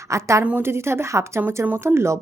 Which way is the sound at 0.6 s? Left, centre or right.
Right.